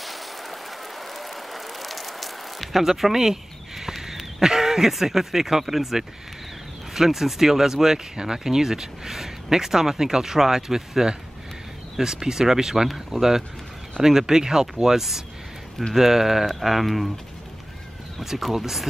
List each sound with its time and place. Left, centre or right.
0.0 s a sound: centre
6.9 s speech: centre
18.4 s speech: centre